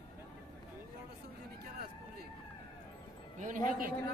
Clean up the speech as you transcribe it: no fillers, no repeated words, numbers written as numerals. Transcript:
मेवणी आहे की?